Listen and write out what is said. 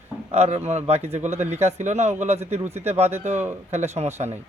আর বাকি যেগুলোতে লেখা ছিল না ওগুলো যদি রুচিতে বাদে তো খেলে সমস্যা নেই।